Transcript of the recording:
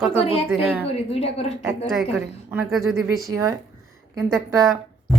কত বুদ্ধি, হ্যাঁ। করি, দুইটা করার কি দরকার? একটাই করে, অনেকে যদি বেশি হয় কিন্তু একটা।